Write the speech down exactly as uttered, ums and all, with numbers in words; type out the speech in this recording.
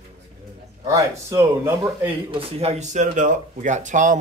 All right, so number eight, let's see how you set it up. We got Tom.